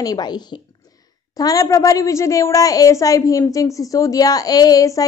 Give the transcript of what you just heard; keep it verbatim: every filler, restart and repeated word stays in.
निभाई है। थाना प्रभारी विजय देवड़ा, एएसआई भीम सिंह सिसोदिया, एएसआई।